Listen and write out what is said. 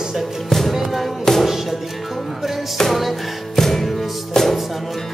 Che come l'angoscia di comprensione che mi strozzano.